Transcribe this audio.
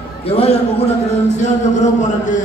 Que vaya con una credencial, yo creo, para que.